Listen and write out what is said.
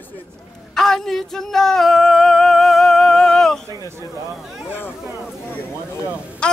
I need to know. Sing that shit, dog.